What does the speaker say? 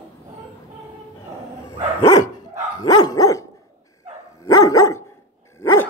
(no speech)